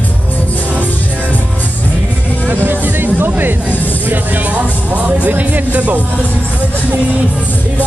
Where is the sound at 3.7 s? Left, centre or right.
Left.